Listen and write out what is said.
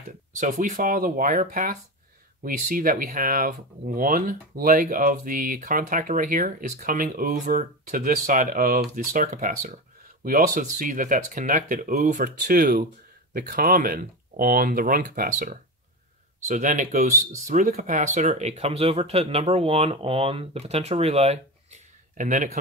So if we follow the wire path, we see that we have one leg of the contactor right here is coming over to this side of the start capacitor. We also see that that's connected over to the common on the run capacitor. So then it goes through the capacitor, it comes over to number one on the potential relay, and then it comes